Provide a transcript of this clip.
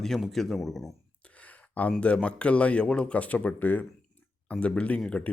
அதிக முக்கியத்துவம் கொடுக்கணும். அந்த மக்கள்லாம் எவ்வளோ கஷ்டப்பட்டு அந்த பில்டிங்கை கட்டி.